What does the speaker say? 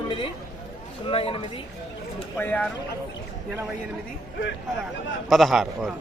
908368816. 16. Okay.